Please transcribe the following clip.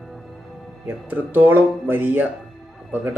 എത്രത്തോളം വലിയ അപകട.